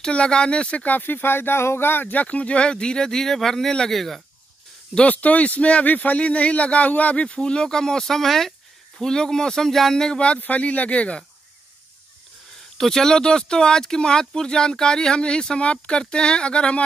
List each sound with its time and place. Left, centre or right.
0.0 s speech: centre
0.8 s speech: left
2.2 s speech: left; by 4.2 s centre
5.0 s speech: left
7.2 s speech: centre
9.0 s speech: centre
12.7 s speech: centre